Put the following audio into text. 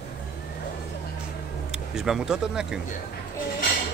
És bemutatod nekünk?